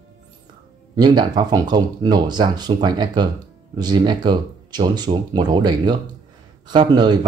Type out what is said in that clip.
Những đạn pháo phòng không nổ giang xung quanh Ecker. Jim Ecker trốn xuống một hố đầy nước. Khắp nơi.